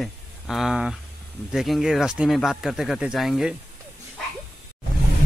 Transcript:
देखेंगे रास्ते में बात करते करते जाएंगे।